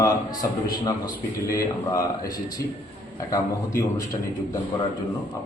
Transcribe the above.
Sub divisional হসপিটালে আমরা এসেছি একটা মহতী অনুষ্ঠানে যোগদান করার জন্য।